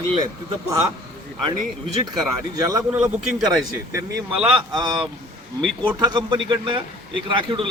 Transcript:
आहेत, तिथं पहा आणि व्हिजिट करा. आणि ज्याला कोणाला बुकिंग करायचे त्यांनी मला, मी कोठा कंपनीकडनं एक राखीव.